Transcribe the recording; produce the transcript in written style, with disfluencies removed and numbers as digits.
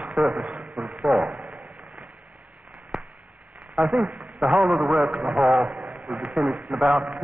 Surface will fall. I think the whole of the work of the hall will be finished in about